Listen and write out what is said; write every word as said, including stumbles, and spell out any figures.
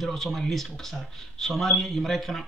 Oo Soomaaliya liiska uu ka saaro. Soomaaliya iyo Maraykankana.